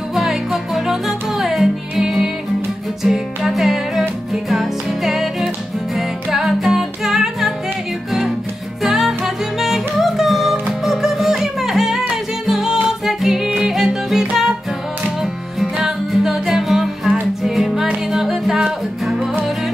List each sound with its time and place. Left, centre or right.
0.1 s music: centre
8.8 s music: centre
15.6 s music: centre